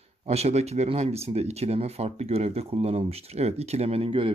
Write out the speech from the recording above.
Aşağıdakilerin hangisinde ikileme farklı görevde kullanılmıştır? Evet, ikilemenin görevi.